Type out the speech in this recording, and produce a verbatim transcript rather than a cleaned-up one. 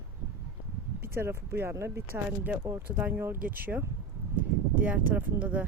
Bir tarafı bu yana, bir tane de ortadan yol geçiyor. Diğer tarafında da.